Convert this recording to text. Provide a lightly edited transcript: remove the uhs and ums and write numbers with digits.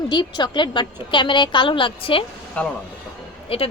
Deep chocolate, but ক্যামেরায় কালো লাগছে। কালো না, এটা।